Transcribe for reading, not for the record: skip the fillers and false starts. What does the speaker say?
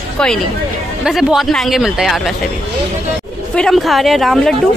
कोई नहीं, वैसे बहुत महंगे मिलते हैं यार वैसे भी। फिर हम खा रहे हैं राम लड्डू।